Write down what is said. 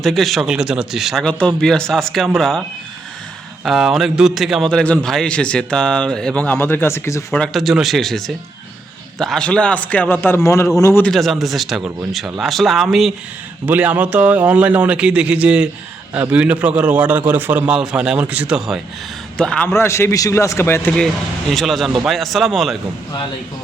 থেকে সকলকে জানাচ্ছি স্বাগত। বিয়ার্স, আজকে আমরা অনেক দূর থেকে আমাদের একজন ভাই এসেছে তার এবং আমাদের কাছে কিছু প্রোডাক্টের জন্য সে এসেছে। তা আসলে আজকে আমরা তার মনের অনুভূতিটা জানতে চেষ্টা করবো ইনশাল্লাহ। আসলে আমি বলি, আমরা তো অনলাইনে অনেকেই দেখি যে বিভিন্ন প্রকারের অর্ডার করে পরে মাল পায় না, এমন কিছু তো হয়। তো আমরা সেই বিষয়গুলো আজকে বাইরে থেকে ইনশাল্লাহ জানবো। ভাই, আসসালামু আলাইকুম। ওয়ালাইকুম।